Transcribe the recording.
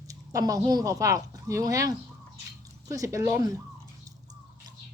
ตำบักหุ่งเปล่าๆหิวแห้ง คือสิเป็นลม